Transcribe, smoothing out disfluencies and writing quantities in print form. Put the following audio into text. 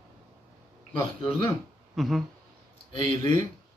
Bak gördün? Hı hı. Eğri.